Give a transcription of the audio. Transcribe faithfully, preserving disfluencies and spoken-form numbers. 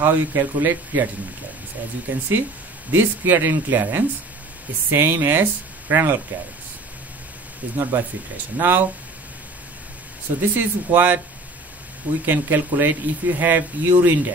How you calculate creatinine clearance. As you can see, this creatinine clearance is same as renal clearance. It's not by filtration. Now, so this is what we can calculate if you have urine data.